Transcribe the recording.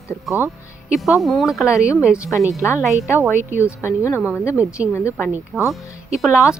கொடுத்துருக்கோம். இப்போ 3 கலரையும் மெர்ஜ் பண்ணிக்கலாம். லைட்டாக ஒயிட் யூஸ் பண்ணியும் நம்ம வந்து மெர்ஜிங் வந்து பண்ணிக்கிறோம். இப்போ லாஸ்ட்.